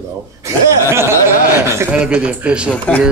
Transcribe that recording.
Though. That'll be the official beer.